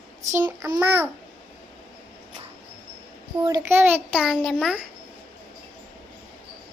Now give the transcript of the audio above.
చిన్న అమ్మ ఉడకబెడతాండమ్మా.